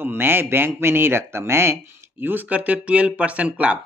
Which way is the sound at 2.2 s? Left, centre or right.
Right.